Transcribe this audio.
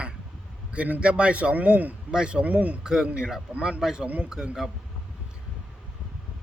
ขึ้นตั้งแต่บ่าย 2 โมง บ่าย 2 โมงครึ่งนี่ล่ะ ประมาณบ่าย 2 โมงครึ่งครับ